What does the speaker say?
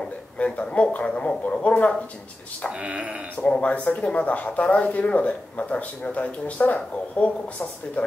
で、メンタルも体もボロボロな一日でした。そこのバイト先でまだ働いているので、また不思議な体験したらご報告させていただき